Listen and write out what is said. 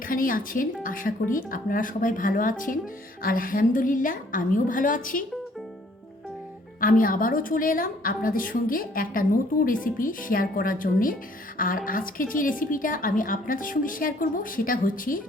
এখানেই আছেন, আশা করি আপনারা সবাই ভালো আছেন। আলহামদুলিল্লাহ, আমিও ভালো আছি। আমি আবারও চলে এলাম আপনাদের সঙ্গে একটা নতুন রেসিপি শেয়ার করার জন্যে। আর আজকে যে রেসিপিটা আমি আপনাদের সঙ্গে শেয়ার করব সেটা হচ্ছে